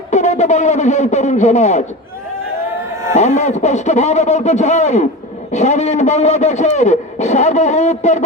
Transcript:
ঐক্যবদ্ধ বাংলাদেশের তরুণ সমাজ, আমরা স্পষ্টভাবে বলতে চাই, স্বাধীন বাংলাদেশের সার্বভৌমত্বের।